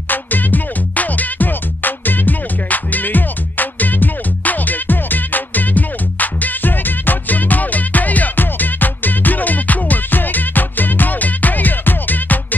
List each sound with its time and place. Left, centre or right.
0.1 s music: left